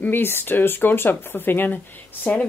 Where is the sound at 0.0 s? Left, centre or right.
Left.